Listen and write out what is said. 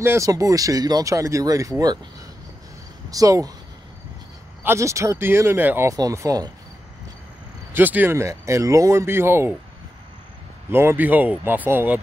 Man, some bullshit. You know, I'm trying to get ready for work. So I just turned the internet off on the phone. Just the internet. And lo and behold, my phone.